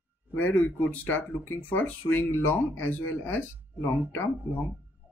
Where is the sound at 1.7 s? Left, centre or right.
Left.